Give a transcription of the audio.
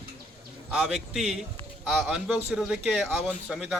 ಆ ವ್ಯಕ್ತಿ ಆ ಅನುಭವಿಸಿರೋದಕ್ಕೆ ಆ ಒಂದು ಸಂವಿಧಾನ.